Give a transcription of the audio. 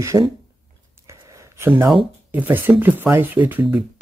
So now if I simplify, so it will be